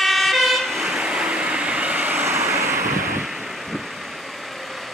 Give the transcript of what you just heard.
(no speech)